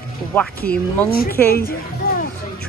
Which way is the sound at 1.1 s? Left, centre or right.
Left.